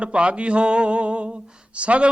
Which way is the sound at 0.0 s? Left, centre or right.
Right.